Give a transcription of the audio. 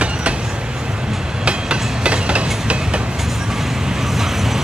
(no speech)